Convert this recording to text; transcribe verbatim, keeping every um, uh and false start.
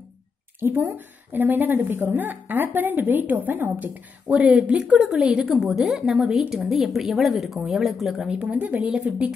இப்போ நம்ம என்ன கண்டுபிடிக்கிறோம்னா apparent weight of an object. ஒரு லிக்விடுக்குள்ளே இருக்கும்போது நம்ம வெயிட் வந்து எப்படி எவ்வளவு இருக்கும், எவ்வளவு கிலோகிராம். இப்போ வந்து வெளியில் ஃபிஃப்டி.